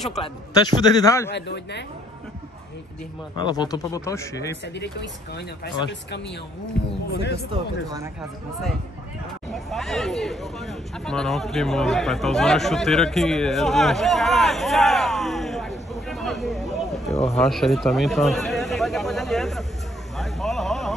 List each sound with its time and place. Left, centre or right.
0.2 s a man's voice: centre
1.3 s speech: left
3.3 s a man's voice: centre
4.7 s speech: left
7.1 s speech: left
7.5 s speech: centre
9.7 s speech: centre
16.8 s a sound: centre